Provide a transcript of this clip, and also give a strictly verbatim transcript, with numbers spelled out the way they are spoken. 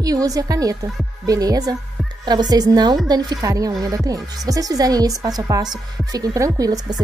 E use a caneta, beleza? Pra vocês não danificarem a unha da cliente. Se vocês fizerem esse passo a passo, fiquem tranquilas que vocês